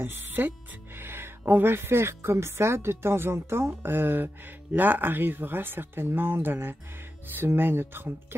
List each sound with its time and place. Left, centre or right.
0.0 s speech: right